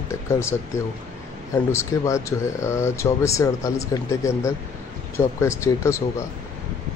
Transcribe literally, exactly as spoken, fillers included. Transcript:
कर सकते हो। एंड उसके बाद जो है चौबीस से अड़तालीस घंटे के अंदर जो आपका स्टेटस होगा।